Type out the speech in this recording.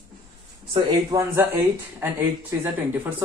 So 8 1s are 8 and 8 3s are 24. So